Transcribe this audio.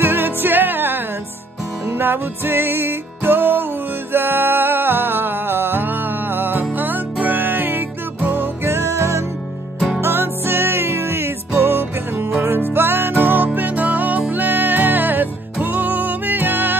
A chance, and I will take those out, unbreak the broken, unsay these spoken words, find hope in the hopeless, pull me out.